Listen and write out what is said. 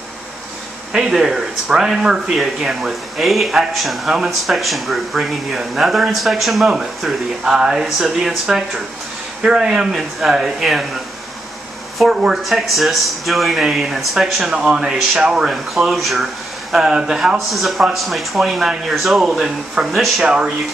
Hey there, it's Brian Murphy again with A-Action Home Inspection Group, bringing you another inspection moment through the eyes of the inspector. Here I am in Fort Worth, Texas, doing an inspection on a shower enclosure. The house is approximately 29 years old, and from this shower you